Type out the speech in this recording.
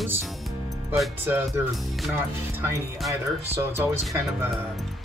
But they're not tiny either, so it's always kind of a